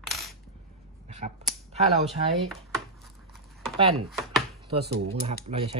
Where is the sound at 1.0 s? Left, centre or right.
Centre.